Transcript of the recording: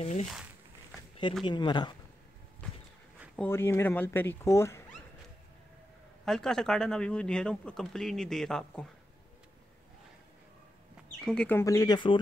मिले फिर भी नहीं मरा। और ये मेरा मलबेरी कोर हल्का सा गार्डन अभी दे रहा हूँ, कंप्लीट नहीं दे रहा आपको, क्योंकि कंप्लीट या फ्रूट।